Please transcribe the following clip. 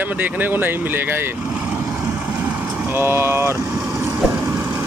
में देखने को नहीं मिलेगा ये। और।